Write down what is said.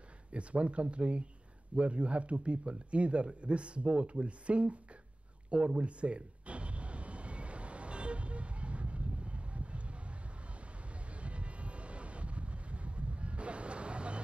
It's one country where you have two people. Either this boat will sink or will sail.